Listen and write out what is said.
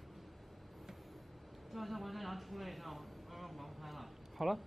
叫一下王家阳出来一下，我刚刚忙拍了。好了。